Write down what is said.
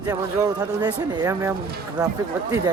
જેમ અંજવાળું થતું જાય છે ને એમ એમ ટ્રાફિક વધતી જાય.